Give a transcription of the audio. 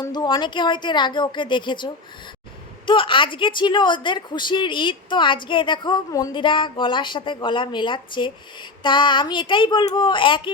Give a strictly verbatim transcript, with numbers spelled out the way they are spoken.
বন্ধু, অনেকে হয়তো এর আগে ওকে দেখেছো। তো আজকে ছিল ওদের খুশির ঈদ। তো আজকে দেখো মন্দিরা গলার সাথে গলা মেলাচ্ছে। তা আমি এটাই বলবো, একই।